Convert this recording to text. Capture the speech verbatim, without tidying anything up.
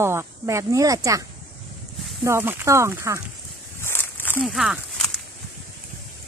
อกแบบนี้แหละจ้ะ ดอกหมักตองค่ะ นี่ค่ะ